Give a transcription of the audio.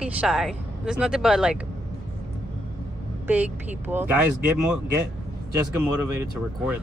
Be shy. There's nothing but like big people. Guys, get Jessica motivated to record.